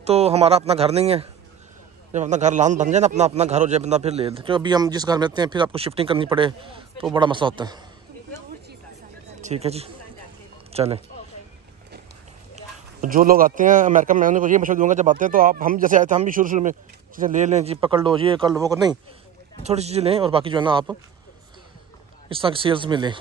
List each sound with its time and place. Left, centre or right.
0.0 s a man's voice: centre
9.4 s speech: centre
12.5 s a man's voice: right
22.3 s a man's voice: centre